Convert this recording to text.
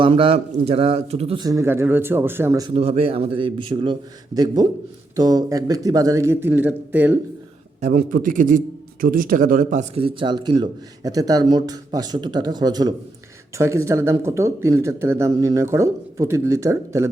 আমরা যারা চতুর্থ শ্রেণীর গার্ডিয়ান রয়েছে, অবশ্যই আমরা সুন্দরভাবে আমাদের এই বিষয়গুলো দেখব। তো এক ব্যক্তি বাজারে গিয়ে 3 লিটার তেল এবং প্রতি কেজি 34 টাকা দরে 5 কেজি চাল কিনলো। এতে তার মোট 500 টাকা খরচ হলো। 6 কেজি চালের দাম কত? 3 লিটার তেলের দাম নির্ণয় করো। প্রতি লিটার তেলের।